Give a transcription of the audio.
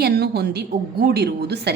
ಹೊಂದಿ ಒಗ್ಗೂಡಿರುವುದು ಸರಿ.